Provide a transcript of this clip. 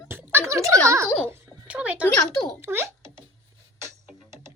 아, 그걸 여기 안 떠. 쳐봐 일단. 여긴 안 떠. 왜?